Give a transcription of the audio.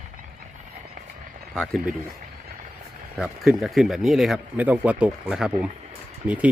พาขึ้นไปดู ครับขึ้นก็ขึ้นแบบนี้เลยครับ ไม่ต้องกลัวตกนะครับผม มีที่